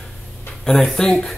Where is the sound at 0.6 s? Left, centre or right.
Centre.